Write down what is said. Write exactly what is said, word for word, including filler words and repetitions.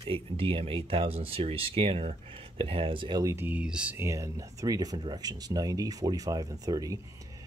D M eight thousand series scanner that has L E Ds in three different directions, ninety, forty-five, and thirty.